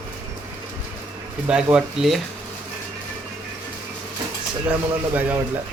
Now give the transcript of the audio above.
ही bag वाटली आहे, सगळ्या मुलांना बॅगा वाटल्या.